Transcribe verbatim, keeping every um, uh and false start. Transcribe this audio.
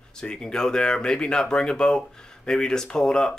So you can go there, maybe not bring a boat, maybe just pull it up.